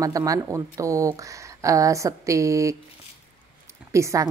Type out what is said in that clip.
Teman-teman untuk stik pisang.